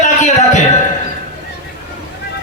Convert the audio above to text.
তাকিয়ে থাকে।